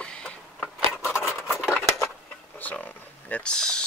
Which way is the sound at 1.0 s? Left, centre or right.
Left.